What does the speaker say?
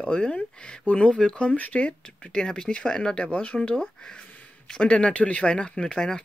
Eulen, wo nur Willkommen steht. Den habe ich nicht verändert, der war schon so. Und dann natürlich Weihnachten mit Weihnachten.